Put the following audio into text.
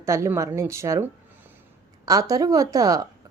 తల్లి మరణించారు. ఆ తరువాత.